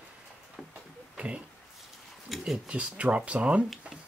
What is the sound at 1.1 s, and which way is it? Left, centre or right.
Speech, right.